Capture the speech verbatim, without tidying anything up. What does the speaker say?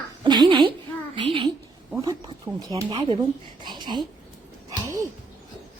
ไหนไหนไหนไหนโอ้มันจูงแขนย้ายไปเบิ่งไหนไหนไหน